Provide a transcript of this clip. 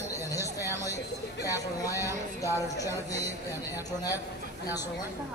And his family, Catherine Lamb, daughters Genevieve and Antoinette, Councilor Winton.